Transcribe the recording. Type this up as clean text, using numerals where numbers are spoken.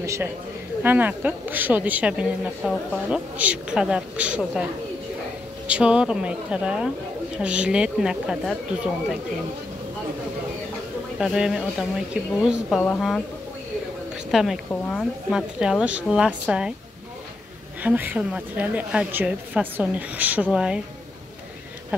Меша. Анака кушодиша бинед, апао хоҳаро, чӣ қадар кушода. 4 метра жилет накарда дузондагим. Барои ҳамин одамое ки буз балаҳанд, кирта мекованд, материалаш ласай, ҳама хел материали аҷоиб, фасони хушрӯай.